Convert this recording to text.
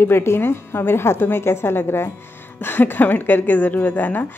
बेटी ने, और मेरे हाथों में कैसा लग रहा है कमेंट करके ज़रूर बताना।